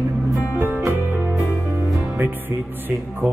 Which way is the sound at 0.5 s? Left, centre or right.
Right.